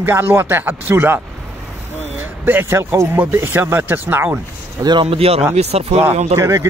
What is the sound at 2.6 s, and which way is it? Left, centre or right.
A man's voice, right.